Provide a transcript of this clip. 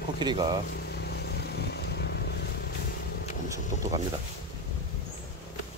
코끼리가 엄청 똑똑합니다.